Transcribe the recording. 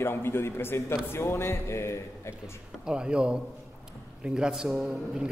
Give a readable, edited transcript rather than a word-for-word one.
Un video di presentazione, eccoci. Allora, io vi ringrazio.